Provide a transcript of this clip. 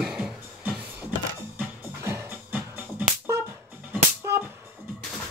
Pop, pop.